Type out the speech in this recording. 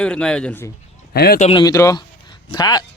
એવી રીતનું આયોજન છે. હવે તમને મિત્રો.